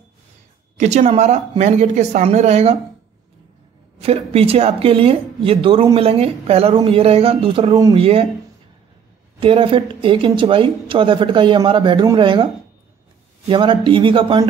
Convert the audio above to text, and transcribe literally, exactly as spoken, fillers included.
Kitchen हमारा main gate के सामने रहेगा। फिर पीछे आपके लिए ये दो रूम मिलेंगे, पहला रूम ये रहेगा, दूसरा रूम ये है। तेरह फीट एक इंच बाई चौदह फीट का ये हमारा बेडरूम रहेगा। ये हमारा टीवी का पॉइंट।